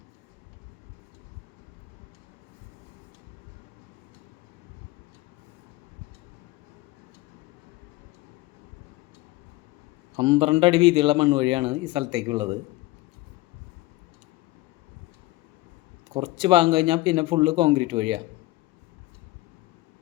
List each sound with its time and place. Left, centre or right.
10.2 s a man's voice: centre
16.1 s a man's voice: centre